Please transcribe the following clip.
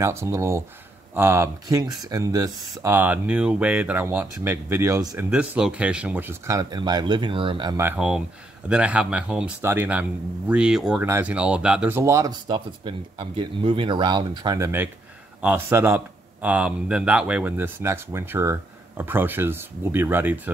Out some little kinks in this new way that I want to make videos in this location, which is kind of in my living room and my home. And then I have my home study and I'm reorganizing all of that. There's a lot of stuff that's been, I'm getting moving around and trying to make set up. Then that way, when this next winter approaches, we'll be ready to